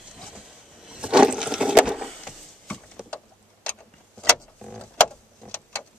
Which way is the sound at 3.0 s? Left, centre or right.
Centre.